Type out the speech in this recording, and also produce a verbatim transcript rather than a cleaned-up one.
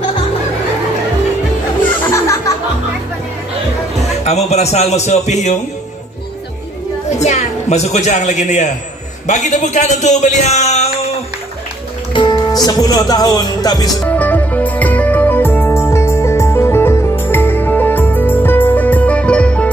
Kamu berasal masuk Piyung? Kujang. Masuk Kujang lagi ni ya. Bagi tepukan untuk beliau. Sepuluh tahun tapi.